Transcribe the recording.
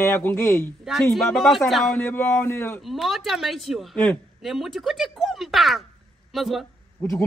Yako ngei? Chii baba basa rawo nebaone. Mota maichiwa. Nemuti kuti kumba. Mazwa. Kuti.